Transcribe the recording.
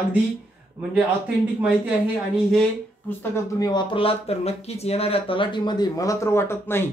अगदी म्हणजे ऑथेंटिक माहिती आहे आणि हे पुस्तक तुम्ही वापरलात तर नक्कीच येणाऱ्या तलाठीमध्ये मला तर वाटत नाही.